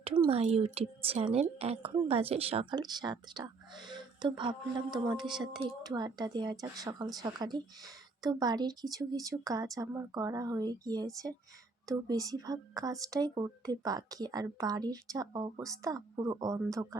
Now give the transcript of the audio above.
To my YouTube channel. এখন বাজে সকাল 7টা। তো ভাবলাম তোমাদের সাথে একটু আড্ডা দেওয়া যাক সকাল সকালই। তো বাড়ির কিছু কিছু কাজ আমার করা হয়ে গিয়েছে, তো বেশিরভাগ কাজটাই করতে বাকি। আর বাড়ির যা অবস্থা, পুরো অন্ধকার।